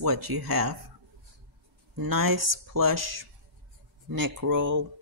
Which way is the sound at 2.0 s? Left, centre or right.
Right.